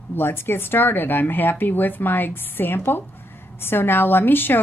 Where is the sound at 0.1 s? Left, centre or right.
Left.